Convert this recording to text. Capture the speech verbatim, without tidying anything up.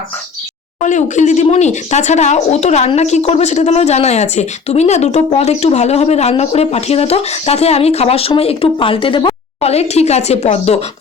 বলে উকিল দিদিমণি, তাছাড়া ও তো রান্না কি করবে সেটা তো আমার জানাই আছে, তুমি না দুটো পদ একটু ভালোভাবে রান্না করে পাঠিয়ে দাও তো, তাতে আমি খাবার সময় একটু পাল্টে দেবো। বলে ঠিক আছে পদ্ম।